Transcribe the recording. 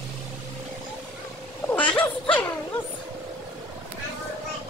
Last times.